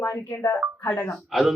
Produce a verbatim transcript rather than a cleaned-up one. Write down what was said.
തീരുമാനിക്കേണ്ട ഘടകം? അത്.